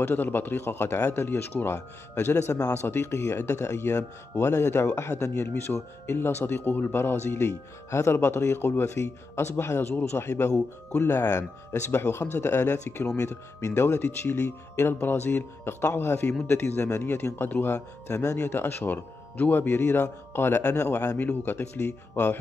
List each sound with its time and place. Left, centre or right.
0.0 s speech: left
11.2 s speech: left
11.9 s speech: left
13.2 s speech: left
18.1 s speech: left
18.5 s speech: left